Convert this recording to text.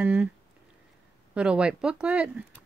Little white booklet.